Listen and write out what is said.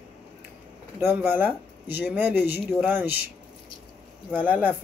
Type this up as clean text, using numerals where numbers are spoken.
Donc voilà, je mets le jus d'orange. Voilà la.